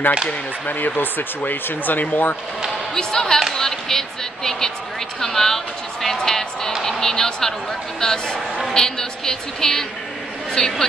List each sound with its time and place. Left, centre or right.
0.3 s speech: left
2.9 s speech: centre